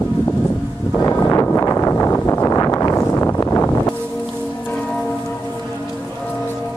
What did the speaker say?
(no speech)